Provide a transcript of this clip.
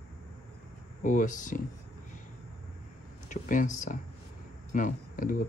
Ou assim. Deixa eu pensar. Não, é do outro.